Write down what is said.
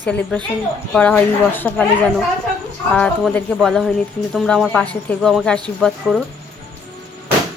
Celebration করা হয়নি বর্ষাকালে যেন, আর তোমাদেরকে বলা হয়নি, কিন্তু তোমরা আমার পাশে থেকো, আমাকে আশীর্বাদ করো।